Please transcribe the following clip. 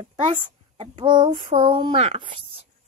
Bus a ball for mouths.